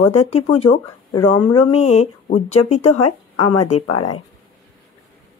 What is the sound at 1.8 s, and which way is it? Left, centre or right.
Speech, left.